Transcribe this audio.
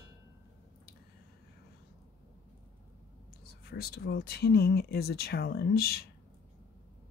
So first of all, tinning is a challenge.